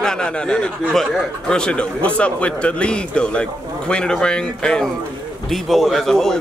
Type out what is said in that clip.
Nah. But real shit though, what's up with the league though? Like Queen of the Ring and Debo as a whole.